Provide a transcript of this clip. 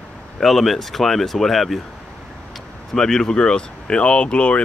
Elements, climates, or what have you. To my beautiful girls. And all glory.